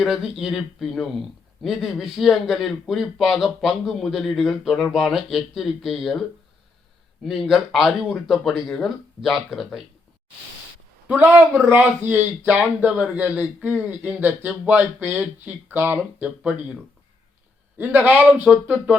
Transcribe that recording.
இருப்பினும் நிதி விஷயங்களில் குறிப்பாக பங்கு முதலீடுகள் தொடர்பான எச்சரிக்கைகள் நீங்கள் அறிவுறுத்தப்படுகிறீர்கள். ஜாக்கிரதை. துலாம் ராசியை சார்ந்தவர்களுக்கு இந்த செவ்வாய் பெயர்ச்சி காலம் எப்படி இருக்கும்? இந்த காலம் சொத்து.